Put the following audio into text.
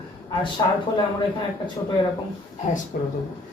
আর sharp হলে আমরা এখানে একটা ছোট এরকম হ্যাশ করে দেবো।